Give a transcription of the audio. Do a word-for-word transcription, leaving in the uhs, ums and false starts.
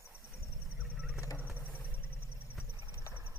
(no speech)